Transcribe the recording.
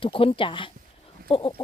ทุกคนจ๋า โอ้โอ้